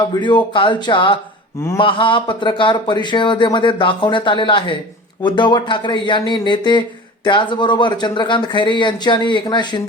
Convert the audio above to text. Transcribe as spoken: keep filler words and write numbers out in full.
Video कालच्या महापत्रकार परिषदेमध्ये दाखवण्यात आलेला आहे. उद्धव ठाकरे यांनी नेते, त्याचबरोबर चंद्रकांत खैरे यांची आणि एकनाथ शिंदे.